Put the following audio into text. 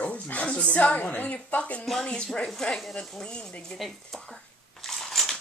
Always messing with my money. Sorry. Well, your fucking money's right where I gotta lean to get. Hey, fucker.